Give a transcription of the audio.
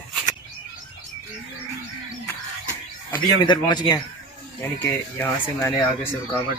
अभी हम इधर पहुंच गए हैं, यानी कि यहाँ से मैंने आगे से रुकावट।